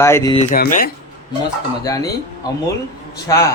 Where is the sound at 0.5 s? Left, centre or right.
Left.